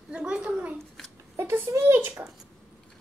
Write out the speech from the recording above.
С другой стороны, это свечка.